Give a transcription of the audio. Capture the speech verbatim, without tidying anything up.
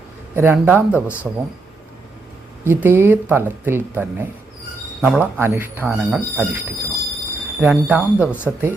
രണ്ടാം ദിവസവും ഇതേ തലത്തിൽ തന്നെ നമ്മൾ അനുഷ്ഠാനങ്ങൾ അനുഷ്ഠിക്കണം. രണ്ടാം ദിവസത്തെ.